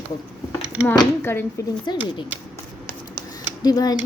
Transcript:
Morning current ফিলিংসের reading. Divine.